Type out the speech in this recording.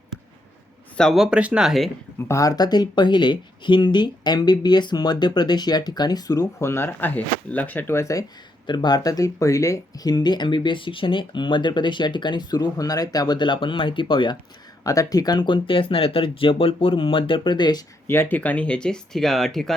सहावा प्रश्न आहे, भारतातील पहिले हिंदी MBBS Madhya Pradesh या ठिकाणी सुरू होणार आहे. लक्षात ठेवायचं आहे. तर भारतातील पहिले हिंदी MBBS शिक्षण हे मध्य प्रदेश या ठिकाणी सुरू होणार आहे, त्याबद्दल आपण माहिती पाहूया. आता ठिकाण कोणते असणार आहे? तर जबलपूर, मध्य प्रदेश या ठिकाणी ह्याचे ठिकाण.